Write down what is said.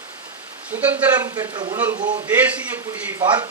சுதந்திரம் பெற்ற உணர்வோ தேசிய கொடியை பார்க்கும்.